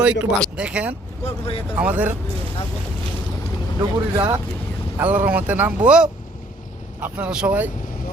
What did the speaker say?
একটু দেখেন আমাদের ডুবুরিরা আল্লাহর রহমতে নামবো। আপনারা সবাই।